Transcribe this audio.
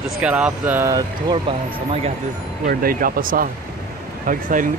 Just got off the tour bus. Oh my god, this is where they drop us off. How exciting.